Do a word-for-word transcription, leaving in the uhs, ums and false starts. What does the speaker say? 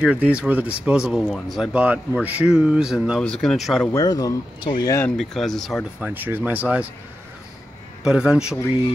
Here, these were the disposable ones. I bought more shoes and I was gonna try to wear them till the end because it's hard to find shoes my size. But eventually